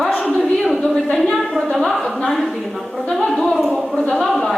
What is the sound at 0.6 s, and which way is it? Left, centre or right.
A woman's voice, centre.